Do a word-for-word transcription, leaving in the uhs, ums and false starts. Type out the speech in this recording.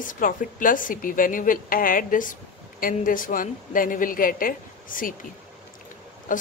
Profit plus C P. When you will add this in this one, then you will get a C P.